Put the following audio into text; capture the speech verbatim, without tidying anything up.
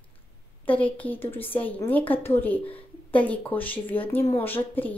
Дорогие друзья, некоторые далеко живет, не может приехать.